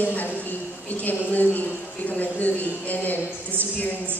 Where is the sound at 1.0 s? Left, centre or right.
Left.